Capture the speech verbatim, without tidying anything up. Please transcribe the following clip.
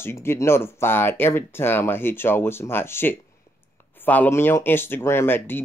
So you can get notified every time I hit y'all with some hot shit. Follow me on Instagram at D.